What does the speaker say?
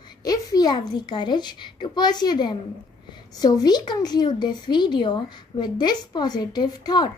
if we have the courage to pursue them. So we conclude this video with this positive thought.